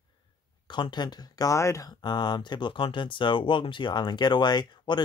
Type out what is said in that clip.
Content guide, table of contents. So welcome to your island getaway. What